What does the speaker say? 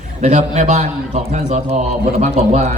นะครับแม่บ้านของท่านสทพลพักบอกว่า